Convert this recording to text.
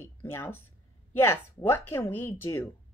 Meows. Yes, what can we do?